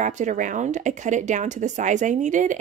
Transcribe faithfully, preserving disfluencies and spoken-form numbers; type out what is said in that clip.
Wrapped it around, I cut it down to the size I needed.